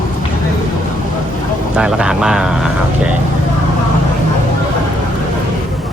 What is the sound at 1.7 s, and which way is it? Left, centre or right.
Speech, centre.